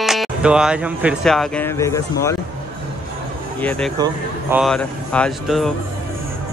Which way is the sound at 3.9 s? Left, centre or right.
Centre.